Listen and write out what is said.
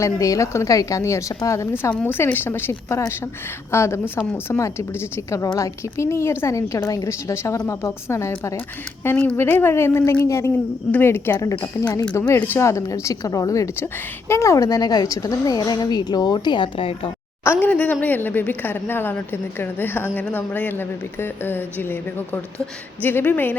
എന്തെങ്കിലുമൊക്കെ ഒന്ന് കഴിക്കാമെന്ന് വിചാരിച്ചു. അപ്പോൾ ആദമിന് സമൂസയാണ് ഇഷ്ടം. പക്ഷേ ഇപ്രാവശ്യം ആദം സമൂസ മാറ്റി പിടിച്ച് ചിക്കൻ റോളാക്കി. പിന്നെ ഈ ഒരു സാധനം എനിക്കവിടെ ഭയങ്കര ഇഷ്ടമാണ്, ഷവർമ ബോക്സ് എന്നാണ് അവർ പറയുക. ഞാൻ ഇവിടെ വഴിയുന്നുണ്ടെങ്കിൽ ഞാൻ ഇത് മേടിക്കാറുണ്ട് കേട്ടോ. അപ്പോൾ ഞാൻ ഇതും മേടിച്ചു, ആദമിനൊരു ചിക്കൻ റോൾ മേടിച്ചു. ഞങ്ങൾ അവിടെ നിന്ന് തന്നെ കഴിച്ചിട്ട് എന്നിട്ട് നേരെ ഞങ്ങൾ വീട്ടിലോട്ട് യാത്ര കേട്ടോ. അങ്ങനെ എന്ത് നമ്മൾ യെല്ല ബേബി കരഞ്ഞ ആളാണ് കേട്ടോ നിൽക്കുന്നത്. അങ്ങനെ നമ്മുടെ യെല്ല ബേബിക്ക് ജിലേബിയൊക്കെ കൊടുത്തു. ജിലേബി മെയിൻ.